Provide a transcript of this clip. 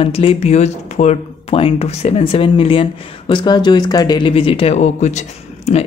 Monthly views 4.77 million. उसके बाद जो इसका डेली विजिट है वो कुछ